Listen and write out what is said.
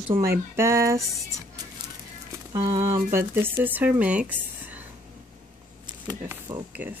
Do my best. But this is her mix. See the focus.